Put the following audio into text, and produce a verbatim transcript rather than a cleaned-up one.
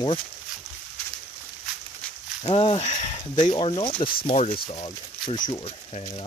Uh, they are not the smartest dog, for sure. And